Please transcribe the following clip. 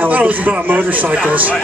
I thought it was about motorcycles.